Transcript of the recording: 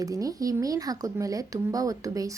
ಇದ್ದೀನಿ. ಈ ಮೀನು ಹಾಕಿದ್ಮೇಲೆ ತುಂಬ ಹೊತ್ತು.